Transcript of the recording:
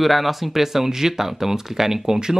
A nossa impressão digital. Então vamos clicar em continuar.